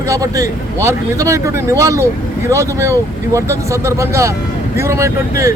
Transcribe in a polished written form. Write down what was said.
కాబట్టి వారికి నిజమైనటువంటి నివాళులు ఈరోజు మేము ఈ వర్ధంతి సందర్భంగా తీవ్రమైనటువంటి.